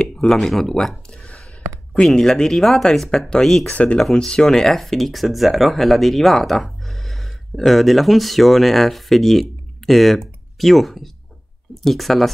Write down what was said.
Alla meno 2. Quindi la derivata rispetto a x della funzione f di x0 è la derivata della funzione f di più x alla